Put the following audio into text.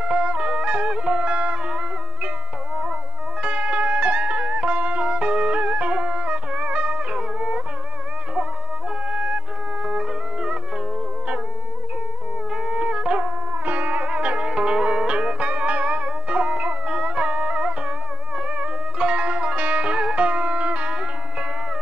(no speech)